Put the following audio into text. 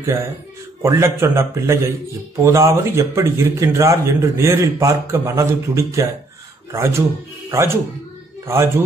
கொல்லச் சொன்ன பிள்ளையை இப்போதாவது எப்படி இருக்கின்றார் என்று நேரில் பார்க்க மனது துடிக்க, ராஜு ராஜு ராஜு.